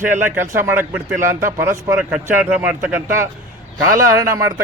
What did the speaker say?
ಎಲ್ಲ ಕೆಲಸ ಮಾಡಕ್ ಬಿಡ್ತಿಲ್ಲ ಅಂತ ಪರಸ್ಪರ ಕಚ್ಚಾಟ ಮಾಡ್ತಕ್ಕಂಥ, ಕಾಲಹರಣ ಮಾಡ್ತಕ್ಕಂಥ.